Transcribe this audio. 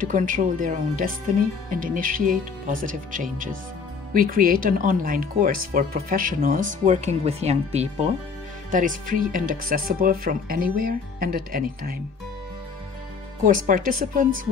to control their own destiny and initiate positive changes. We create an online course for professionals working with young people that is free and accessible from anywhere and at any time. Course participants